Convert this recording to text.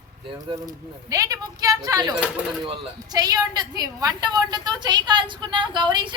నేటి ముఖ్యాంశాలు. మీ వల్ల. చెయ్యి వండు, వంట వండుతూ చెయ్యి కాల్చుకున్న గౌరీ.